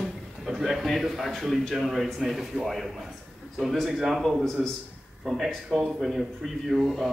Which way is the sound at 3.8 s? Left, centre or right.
Centre.